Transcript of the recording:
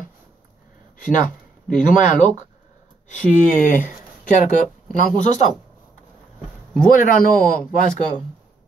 Și na, deci nu mai am loc și chiar că n-am cum să stau. Vol era 9, v-am zis că.